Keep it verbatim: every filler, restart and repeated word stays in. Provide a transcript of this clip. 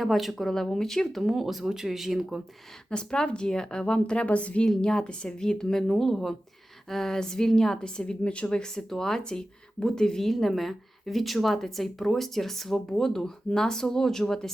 Я бачу королеву мечів, тому озвучую жінку. Насправді, вам треба звільнятися від минулого, звільнятися від мечових ситуацій, бути вільними, відчувати цей простір, свободу, насолоджуватися.